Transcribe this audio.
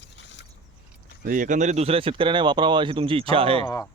म्हणजे एकंदरीत दुसऱ्या शेतकऱ्याने वापरावा अशी तुमची इच्छा आहे. हा.